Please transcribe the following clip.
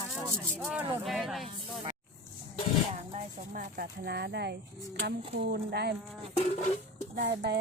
อย่างได้สมมาปรารถนาได้คำคูณได้ใบ